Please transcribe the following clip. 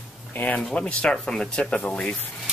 And let me start from the tip of the leaf.